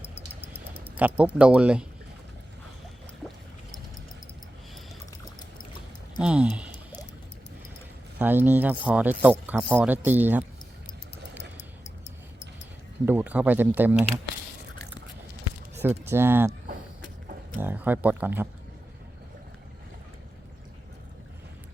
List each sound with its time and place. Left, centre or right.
0.9 s speech: centre
6.2 s speech: centre
8.2 s speech: centre
13.1 s speech: centre
15.7 s speech: centre
17.6 s speech: centre